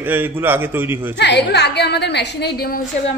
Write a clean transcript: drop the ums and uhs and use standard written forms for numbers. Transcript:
এগুলো আগে তৈরি হয়েছে? হ্যাঁ, এগুলো আগে আমাদের মেশিনেই ডেমো হিসেবে।